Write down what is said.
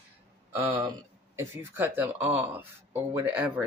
If you've cut them off or whatever,